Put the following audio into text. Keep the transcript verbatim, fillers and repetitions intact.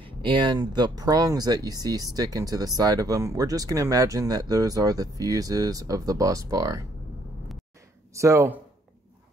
And the prongs that you see sticking to the side of them, we're just gonna imagine that those are the fuses of the bus bar. So